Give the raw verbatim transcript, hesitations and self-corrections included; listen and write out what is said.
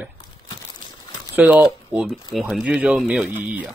所以说我我很觉得就没有意义啊。